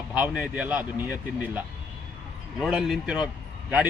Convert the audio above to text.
ಭಾವನೆ ಇದೆಯಲ್ಲ, ಅದು ನಿಯತ್ತಿಂದಿಲ್ಲ. ರೋಡಲ್ಲಿ ನಿಂತಿರೋ ಗಾಡಿ.